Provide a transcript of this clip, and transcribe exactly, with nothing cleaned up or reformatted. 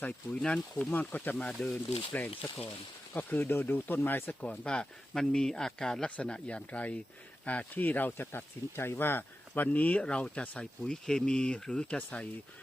ใส่ปุ๋ยนั้นครูม่อนก็จะมาเดินดูแปลงซะก่อน ก็คือเดินดูต้นไม้ซะก่อนว่ามันมีอาการลักษณะอย่างไร ที่เราจะตัดสินใจว่าวันนี้เราจะใส่ปุ๋ยเคมีหรือจะใส่